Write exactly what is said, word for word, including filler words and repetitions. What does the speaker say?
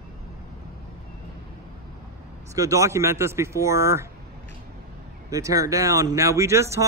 Let's go document this before they tear it down. Now, we just talked.